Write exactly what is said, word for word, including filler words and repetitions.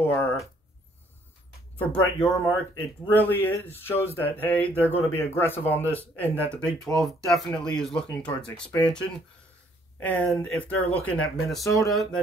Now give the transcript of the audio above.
For, for Brett Yormark, it really is, shows that, hey, they're going to be aggressive on this and that the Big twelve definitely is looking towards expansion. And if they're looking at Minnesota, then